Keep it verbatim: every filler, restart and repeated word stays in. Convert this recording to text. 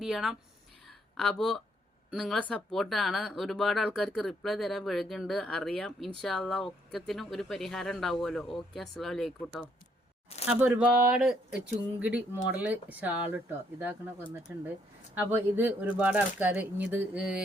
ചെയ്യണം. അപ്പോൾ നിങ്ങളെ സപ്പോർട്ടാണ്. ഒരുപാട് ആൾക്കാർക്ക് റിപ്ലൈ തരാൻ വൈകുന്നുണ്ട്, അറിയാം. ഇൻഷാ അള്ളാ ഒക്കത്തിനും ഒരു പരിഹാരം ഉണ്ടാവുമല്ലോ. ഓക്കെ, അസ്സലാമു അലൈക്കും കേട്ടോ. അപ്പോൾ ഒരുപാട് ചുങ്കിടി മോഡല് ഷാൾ കേട്ടോ ഇതാക്കണ വന്നിട്ടുണ്ട്. അപ്പോൾ ഇത് ഒരുപാട് ആൾക്കാർ ഇനി ഇത്.